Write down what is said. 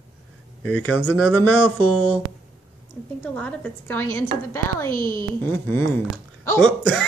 Here comes another mouthful. I think a lot of it's going into the belly. Mm-hmm. Oh.